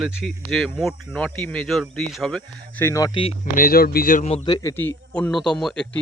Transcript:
বলেছি যে মোট 9টি মেজর ব্রিজ হবে, সেই 9টি মেজর ব্রিজের মধ্যে এটি অন্যতম একটি।